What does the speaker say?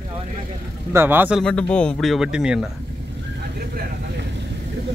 இந்த வாசல் மட்டும் போவோம். இப்படியோ வெட்டி நீ என்ன?